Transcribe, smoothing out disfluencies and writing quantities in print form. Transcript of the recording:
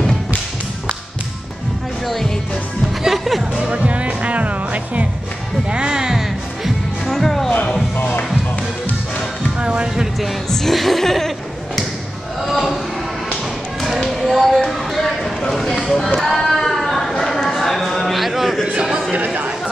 I really hate this. Is he working on it? I don't know. I can't. Yeah. Come on, girl. I wanted her to dance. Oh, I need water. I don't. Someone's going to die.